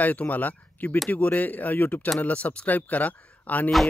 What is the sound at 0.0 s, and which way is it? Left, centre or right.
Speech, left.